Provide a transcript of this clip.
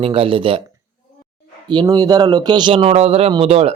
ಅಲ್ಲಿದೆ. ಇನ್ನು ಇದರ ಲೊಕೇಶನ್ ನೋಡೋದ್ರೆ ಮುಧೋಳ್.